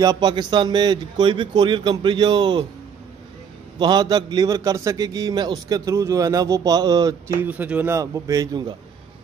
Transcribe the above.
या पाकिस्तान में कोई भी कोरियर कंपनी जो वहाँ तक डिलीवर कर सकेगी, मैं उसके थ्रू जो है ना वो चीज़ उसे जो है ना वो भेज दूँगा।